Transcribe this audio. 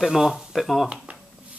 Bit more, bit more.